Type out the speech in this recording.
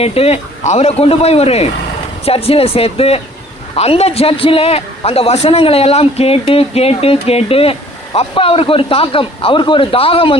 கேட்டு அவரை கொண்டு போய் ஒரு சர்ச்சில் சேர்த்து, அந்த சர்ச்சில் அந்த வசனங்களை எல்லாம் கேட்டு கேட்டு கேட்டு அப்போ அவருக்கு ஒரு தாக்கம், அவருக்கு ஒரு தாகம்.